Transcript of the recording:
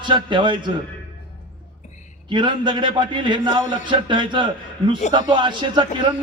लक्षात ठेवायचं. किरण दगडे पाटील हे नाव लक्षात ठेवायचं. नुसता तो आशेचा किरण.